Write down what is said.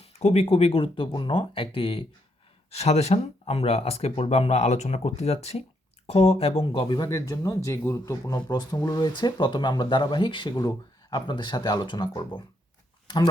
খুবই খুবই গুরুত্বপূর্ণ একটি সাজেশন আমরা আজকে পর্বে আমরা আলোচনা করতে যাচ্ছি। খ এবং গ বিভাগের জন্য যে গুরুত্বপূর্ণ প্রশ্নগুলো রয়েছে, প্রথমে আমরা ধারাবাহিক সেগুলো আপনাদের সাথে আলোচনা করব। আমরা।